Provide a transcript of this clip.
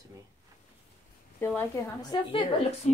To me. You like it, huh? Still fit, but looks.